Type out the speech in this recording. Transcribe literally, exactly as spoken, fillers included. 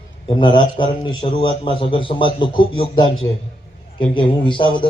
એમના રાજકારણની શરૂઆતમાં સગર સમાજનું ખૂબ યોગદાન છે, કેમ કે હું વિસાવદર.